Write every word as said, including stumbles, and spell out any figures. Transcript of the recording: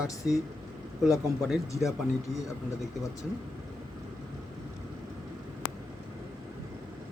RC কোলা কোম্পানির জিরা পানিটি আপনারা দেখতে পাচ্ছেন।